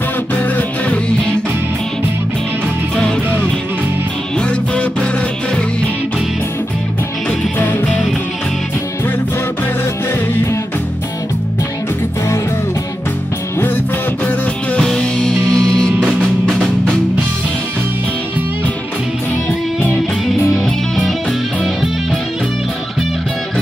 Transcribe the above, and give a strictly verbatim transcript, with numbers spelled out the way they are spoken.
For a better day. Looking for love, waiting for a better day. Looking for love, waiting for a better day. Looking for love, waiting for a better day.